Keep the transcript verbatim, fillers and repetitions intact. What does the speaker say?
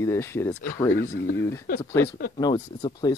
This shit. It's crazy, dude. It's a place. No, it's it's a place.